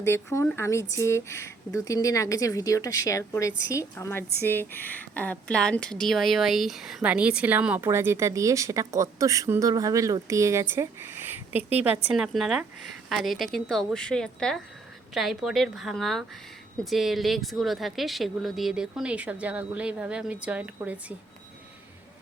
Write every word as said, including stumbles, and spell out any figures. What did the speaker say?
দেখুন, আমি যে দু তিন দিন আগে যে ভিডিওটা শেয়ার করেছি, আমার যে প্লান্ট ডিআইওয়াই বানিয়েছিলাম অপরাজিতা দিয়ে, সেটা কত সুন্দরভাবে লতিয়ে গেছে, দেখতেই পাচ্ছেন আপনারা। আর এটা কিন্তু অবশ্যই একটা ট্রাইপডের ভাঙা যে লেগসগুলো থাকে সেগুলো দিয়ে দেখুন এইসব জায়গাগুলো এইভাবে আমি জয়েন্ট করেছি।